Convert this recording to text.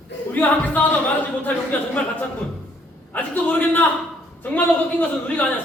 우리와 함께 싸우다 말하지 못할 용기가 정말 가찮군. 아직도 모르겠나? 정말로 꺾인 것은 우리가 아니야.